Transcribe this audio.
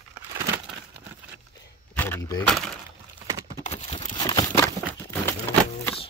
At eBay. Those.